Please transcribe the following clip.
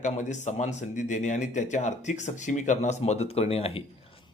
मध्ये समान संधी देणे आणि त्याच्या आर्थिक सक्षमीकरणास मदत करणे आहे.